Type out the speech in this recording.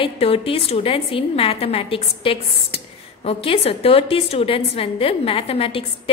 30 students in mathematics text. Okay, so 30 students வந்து mathematics.